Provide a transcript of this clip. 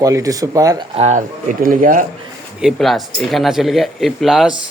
Quality super, আর এটা লিগা এ plus, এখানে আছে লিগা এ প্লাস।